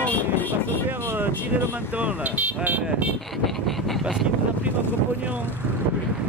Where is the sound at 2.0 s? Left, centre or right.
Right.